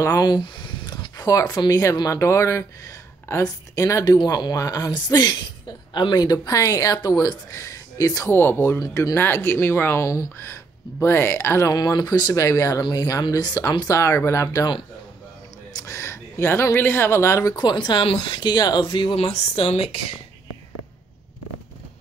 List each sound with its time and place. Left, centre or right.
0.0 s a sound: left
1.1 s speech: left
4.2 s speech: left
8.3 s speech: left
8.7 s speech: left
9.1 s speech: left
11.7 s speech: left
12.4 s speech: left
13.3 s speech: left
13.8 s speech: left
15.7 s speech: left
17.6 s speech: left